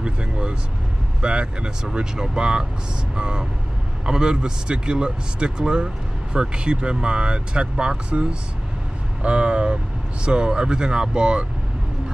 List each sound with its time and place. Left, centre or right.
0.0 s vehicle: right
1.2 s speech: right